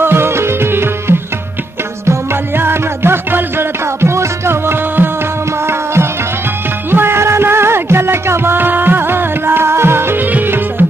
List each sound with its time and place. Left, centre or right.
0.0 s music: right
6.9 s music: right